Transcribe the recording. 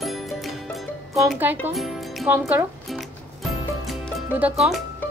Comb कहाँ है? Com, com करो, do the comb.